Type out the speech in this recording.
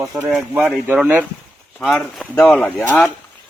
বছরে একবার এই ধরনের সার দেওয়া লাগে। আর